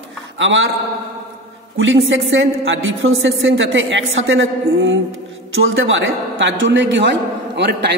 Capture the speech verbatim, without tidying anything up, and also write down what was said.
আমার cooling section আর defrost section যাতে একসাথে না চলতে পারে, তার জন্য কি হয়, আমার টাইম।